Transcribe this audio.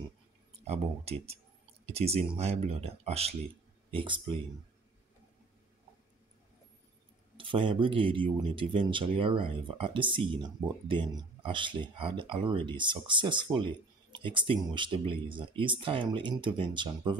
About it. It is in my blood, Ashley explained. The fire brigade unit eventually arrived at the scene, but then Ashley had already successfully extinguished the blaze. His timely intervention prevented